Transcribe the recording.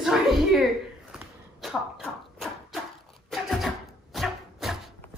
Right here. Chop, chop, chop, chop, chop, chop, chop, chop, chop.